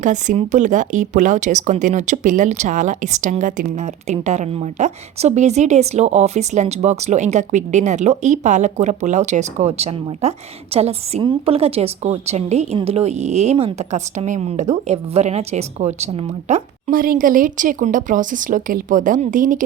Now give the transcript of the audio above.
ఇంకా సింపుల్గా ఈ పులావ్ చేసుకొని తినొచ్చు. పిల్లలు చాలా ఇష్టంగా తింటారనమాట. సో బిజీ డేస్లో ఆఫీస్ లంచ్ బాక్స్లో ఇంకా క్విక్ డిన్నర్లో ఈ పాలకూర పులావ్ చేసుకోవచ్చు అనమాట. చాలా సింపుల్గా చేసుకోవచ్చండి. ఇందులో ఏమంత కష్టమేం ఉండదు, ఎవరైనా చేసుకోవచ్చు అనమాట. మరి ఇంకా లేట్ చేయకుండా ప్రాసెస్లోకి వెళ్ళిపోదాం. దీనికి.